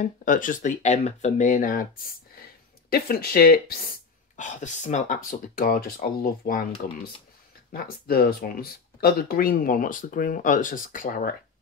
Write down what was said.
Oh, it's just the M for Maynards. Different shapes. Oh, they smell absolutely gorgeous. I love wine gums. That's those ones. Oh, the green one. What's the green one? Oh, it's just claret.